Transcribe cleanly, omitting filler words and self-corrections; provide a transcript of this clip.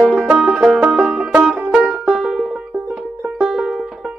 (no speech)